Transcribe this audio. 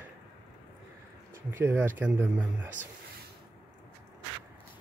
Çünkü eve erken dönmem lazım.